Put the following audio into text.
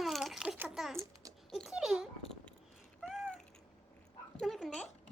갖고 싶었던 이 키링. 아, 너무 예쁜데?